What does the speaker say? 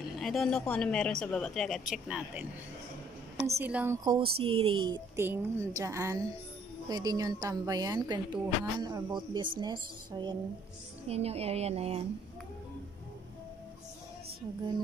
I don't know kung ano meron sa baba. Teka, check natin. Silang cozy thing dyan. Pwede nyo tambayan, kwentuhan, or both business. So, yan. Yan yung area na yan. So, ganun.